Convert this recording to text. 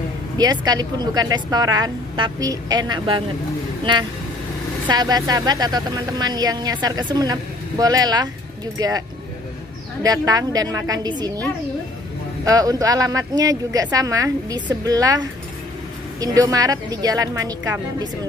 Dia sekalipun bukan restoran, tapi enak banget. Nah, sahabat-sahabat atau teman-teman yang nyasar ke Sumenep, bolehlah juga datang dan makan di sini. Untuk alamatnya juga sama, di sebelah Indomaret di Jalan Manikam di Sumenep.